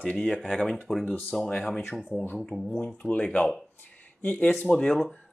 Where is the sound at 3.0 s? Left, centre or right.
Left.